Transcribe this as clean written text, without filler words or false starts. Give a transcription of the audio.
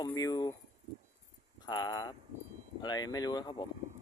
ชมวิว ผา อะไรไม่รู้นะครับผม